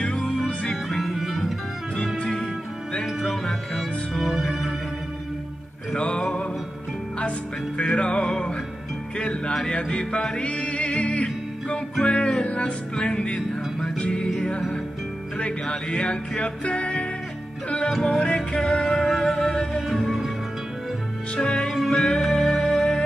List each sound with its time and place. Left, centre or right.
0.2 s music: centre
2.1 s music: centre
3.1 s music: centre
5.9 s music: left
15.3 s music: centre
17.8 s music: centre
18.2 s music: left
19.9 s music: centre
21.4 s music: centre
21.6 s music: centre